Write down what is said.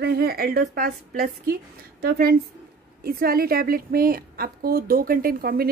रहे हैं एल्डोस्पास प्लस की। तो फ्रेंड्स, इस वाली टैबलेट में आपको दो कंटेंट कॉम्बिनेशन।